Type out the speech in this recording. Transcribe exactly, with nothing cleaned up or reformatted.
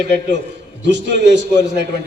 దుస్తులు వేసుకోవాల్సినటువంటి.